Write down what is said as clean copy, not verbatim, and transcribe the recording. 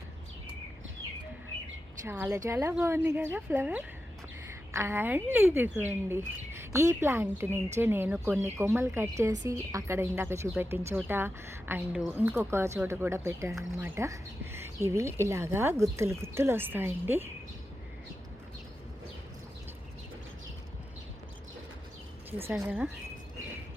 చాలా చాలా బాగుంది కదా ఫ్లవర్. అండ్ ఇదిగోండి, ఈ ప్లాంట్ నుంచే నేను కొన్ని కొమ్మలు కట్ చేసి అక్కడ ఇందాక చూపెట్టిన చోట అండ్ ఇంకొక చోట కూడా పెట్టాను అనమాట. ఇవి ఇలాగా గుత్తులు గుత్తులు వస్తాయండి. చూసారు కదా.